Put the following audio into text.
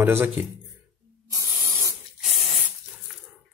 Aqui.